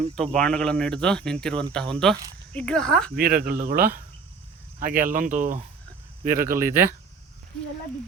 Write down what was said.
ಮತ್ತು ಬಾಣಗಳನ್ನು ಹಿಡಿದು ನಿಂತಿರುವಂತಹ ಒಂದು ವಿಗ್ರಹ. ವೀರಗಲ್ಲುಗಳು. ಹಾಗೆ ಅಲ್ಲೊಂದು ವೀರಗಲ್ಲು ಇದೆ. ಇವೆಲ್ಲ.